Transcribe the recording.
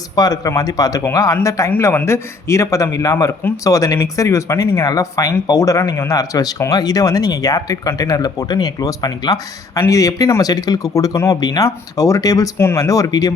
கிறிஸ்பாக இருக்கிற மாதிரி பார்த்துக்கோங்க. அந்த டைமில் வந்து ஈரப்பதம் இல்லாமல் இருக்கும். ஸோ அதை மிக்சர் யூஸ் பண்ணி நீங்கள் நல்லா ஃபைன் பவுடராக நீங்கள் வந்து அரைச்சி வச்சுக்கோங்க. இதை வந்து நீங்கள் ஏர்டைட் கண்டெய்னரில் போட்டு நீங்கள் க்ளோஸ் பண்ணிக்கலாம். அண்ட் இது எப்படி நம்ம செடிகளுக்கு கொடுக்கணும் அப்படின்னா, ஒரு டேபிள் ஸ்பூன் வந்து ஒரு மீடியம்